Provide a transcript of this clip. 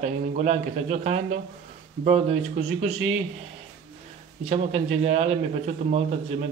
Nainggolan che sta giocando, Brozovic così così. Diciamo che in generale mi è piaciuto molto l'atteggiamento.